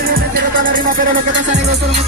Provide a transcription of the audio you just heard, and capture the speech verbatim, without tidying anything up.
Me tiro toda la rima, pero lo que pasa negro solo.